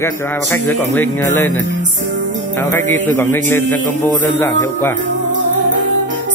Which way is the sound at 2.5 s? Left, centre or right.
Centre.